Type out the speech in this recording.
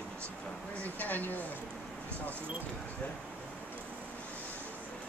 Contingency plans. We can, yeah. Just ask the audience. Yeah.